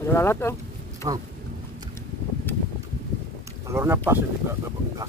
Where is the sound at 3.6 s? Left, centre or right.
Centre.